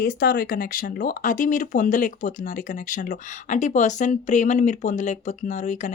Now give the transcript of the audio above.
చేస్తారో ఈ కనెక్షన్లో, అది మీరు పొందలేకపోతున్నారు ఈ కనెక్షన్లో. అంటే ఈ పర్సన్ ప్రేమని మీరు పొందలేకపోతున్నారు. ఈ